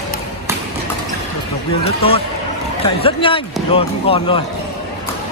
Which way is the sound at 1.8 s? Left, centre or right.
Centre.